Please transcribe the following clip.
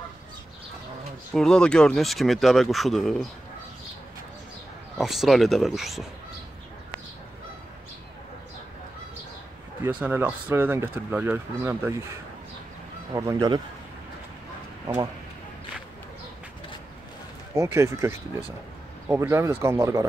Burada da gördüyünüz kimi dəvə quşudur. Avstraliya dəvə quşusu. Deyəsən elə Avstraliyadan gətiriblər, ya bilmirəm dəqiq oradan gəlib. Amma onun keyfi kökdür deyəsən. O birilərinin biraz qanları qara.